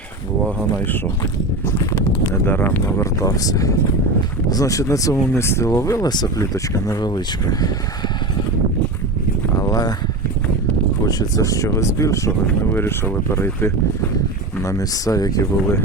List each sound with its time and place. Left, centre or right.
1.2 s speech: left
2.5 s speech: left
3.0 s speech: left
5.3 s speech: left
6.1 s speech: left
6.4 s speech: left
7.0 s speech: left
9.6 s a sound: left
11.0 s speech: left
12.7 s speech: left
14.7 s speech: left